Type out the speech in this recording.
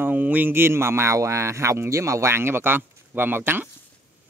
Nguyên zin mà màu hồng với màu vàng nha bà con, và màu trắng.